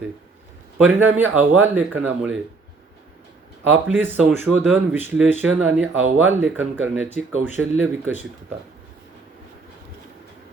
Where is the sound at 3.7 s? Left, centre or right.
Centre.